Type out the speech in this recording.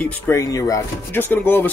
Keep spraying your rag. I'm just going to go over